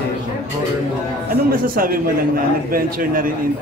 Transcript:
Horror movie. Anong masasabi mo lang na nag-venture na rin?